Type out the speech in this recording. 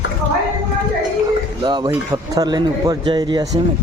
લા ભાઈ, પથ્થર લઈને ઉપર જઈ રહ્યા છે.